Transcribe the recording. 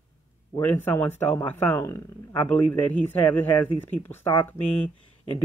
Where someone stole my phone. I believe that has these people stalk me and do.